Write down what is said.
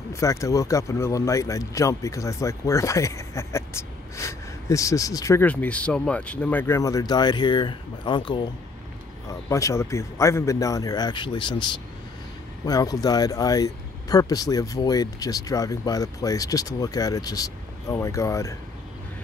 In fact, I woke up in the middle of the night and I jumped because I was like, where am I at? It triggers me so much. And then my grandmother died here, my uncle, a bunch of other people. I haven't been down here actually since my uncle died. I purposely avoid just driving by the place just to look at it. Just, oh my God.